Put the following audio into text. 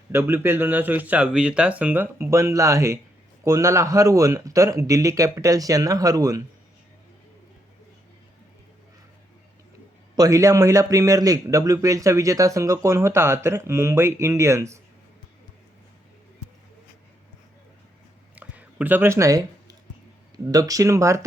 WPL 2024चा विजेता संघ बनला आहे. कोणाला हरवून? तर दिल्ली कॅपिटल्स यांना हरवून. पहिल्या महिला प्रीमियर लीग WPLचा विजेता संघ कोण होता? तर मुंबई इंडियन्स. पुढचा प्रश्न आहे, दक्षिण भारतात.